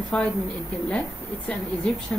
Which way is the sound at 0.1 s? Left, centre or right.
Centre.